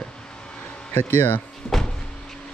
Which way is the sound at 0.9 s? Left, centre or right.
Left.